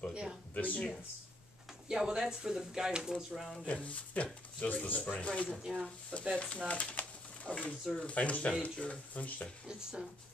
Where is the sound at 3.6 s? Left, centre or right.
Left.